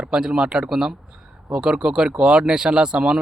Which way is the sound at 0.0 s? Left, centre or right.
Right.